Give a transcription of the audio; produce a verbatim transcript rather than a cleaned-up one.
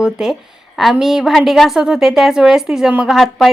होते. आम्ही भांडी घासत होते त्याच वेळेस तिचं मग हातपाय.